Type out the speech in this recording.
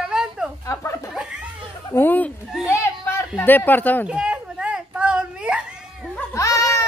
Un departamento. ¿Qué es, verdad? ¿Para dormir?